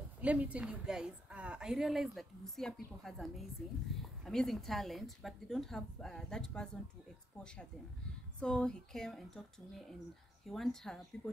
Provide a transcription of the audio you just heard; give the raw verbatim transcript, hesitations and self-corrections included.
Let me tell you guys, uh, I realized that Busia people has amazing, amazing talent, but they don't have uh, that person to exposure them. So he came and talked to me, and he want uh, people.